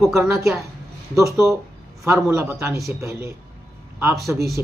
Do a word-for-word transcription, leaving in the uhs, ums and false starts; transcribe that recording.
को करना क्या है दोस्तों, फार्मूला बताने से पहले आप सभी से।